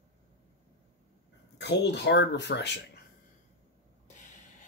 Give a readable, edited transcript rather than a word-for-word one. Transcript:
Cold, hard, refreshing.